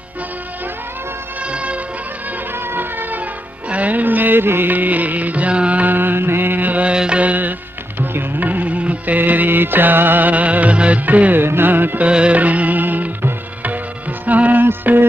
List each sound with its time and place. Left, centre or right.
1.5 s music: right
2.7 s a sound: right
3.7 s music: right
5.8 s mantra: right
6.7 s music: right
8.0 s music: right
8.5 s music: right
11.3 s music: right
12.1 s music: right
12.4 s music: right
14.2 s music: right
14.6 s music: right